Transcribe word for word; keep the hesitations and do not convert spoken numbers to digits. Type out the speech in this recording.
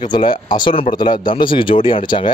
அசுரன் படத்தில் தனுஷுக்கு ஜோடியாக நடிச்சாங்க.